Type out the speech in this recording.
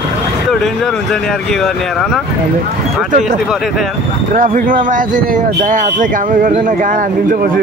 यस्तो डेन्जर हुन्छ नि यार, के गर्ने यार, होइन? बाटो यस्तै पऱ्यो त यार। ट्राफिकमा मान्छे नि यो दायाँ हातले कामै गर्दैन, गाँड हानिदिन्छ पछि।